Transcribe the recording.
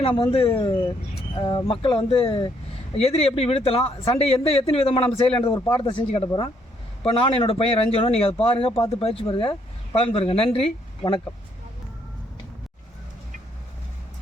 நம்ம வந்து மக்களை வந்து எதிரி எப்படி வீழ்த்தலாம், சண்டை எத்தனை விதமாக நம்ம செய்யலான்ற ஒரு பாடத்தை செஞ்சு காட்ட போகிறோம். இப்போ நான் என்னோடய பையன் ரஞ்சனும், நீங்கள் அதை பாருங்கள், பார்த்து பயிற்சி பாருங்கள், பலன் பெறுங்க. நன்றி, வணக்கம்.